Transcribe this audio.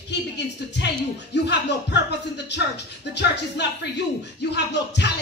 He begins to tell you, you have no purpose in the church. The church is not for you. You have no talent.